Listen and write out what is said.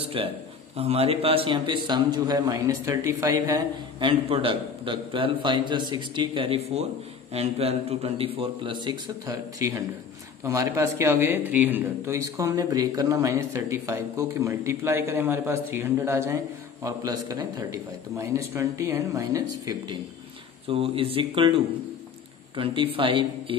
12। तो हमारे पास यहाँ पे सम जो है -35 है and product 12 5 60 carry 4 and 12 2 24 plus 6 300। तो हमारे पास क्या हो गया 300। तो इसको हमने ब्रेक करना -35 को कि मल्टीप्लाई करें हमारे पास 300 आ जाए और प्लस करें 35, तो -20 and -15, so is equal to 25।